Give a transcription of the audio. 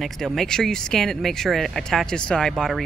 Next deal. Make sure you scan it and make sure it attaches to Ibotta.